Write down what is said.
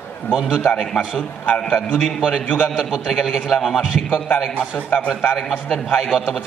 বন্ধু তারেক মাসুদ। আর একটা দুদিন পরে যুগান্তর পত্রিকা লিখেছিলাম আমার শিক্ষক তারেক মাসুদ। তারপরে তারেক মাসুদের ভাই গত বছর।